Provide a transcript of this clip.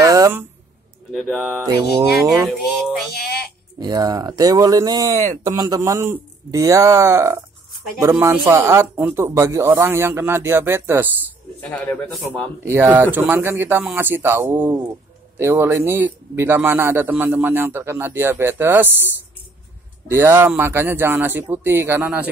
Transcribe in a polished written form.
Ini ada Tewul. Ya, tewul ini teman-teman dia bermanfaat untuk bagi orang yang kena diabetes. Saya nggak diabetes loh, Mam. Ya, cuman kan kita mengasih tahu tewul ini bila mana ada teman-teman yang terkena diabetes, dia makannya jangan nasi putih karena nasi